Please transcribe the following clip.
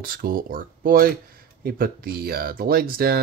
School Orc Boy. You put the legs down.